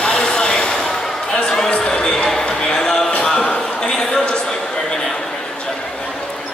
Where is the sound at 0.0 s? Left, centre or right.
Left.